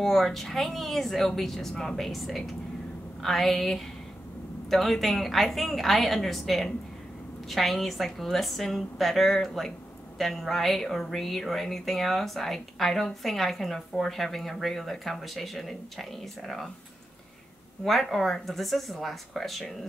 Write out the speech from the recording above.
For Chinese, it'll be just more basic. The only thing, I think I understand Chinese, like listen better, like than write or read or anything else. I don't think I can afford having a regular conversation in Chinese at all. This is the last question.